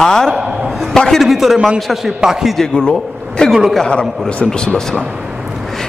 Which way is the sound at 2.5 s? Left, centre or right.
Centre.